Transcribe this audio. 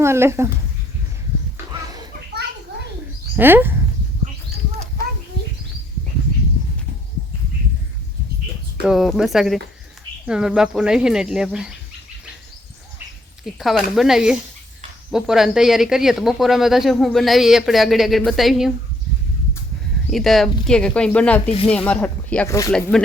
હાલે કામ? હે, તો બસ આગળ અમારા બાપુને આવી ને એટલે આપણે કંઈક ખાવાનું બનાવીએ, બપોરાની તૈયારી કરીએ. તો બપોરામાં તો છે હું બનાવીએ એ આપણે આગળ આગળ બતાવીએ. એ તો કહે કે કંઈ બનાવતી જ નહીં, અમારા હાટું શાક રોટલા જ બનાવી.